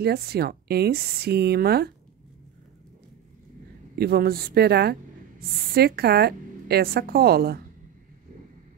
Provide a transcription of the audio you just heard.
Assim, ó, em cima. E vamos esperar secar essa cola.